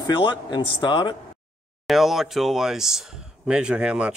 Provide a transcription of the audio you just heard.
Fill it and start it. Now I like to always measure how much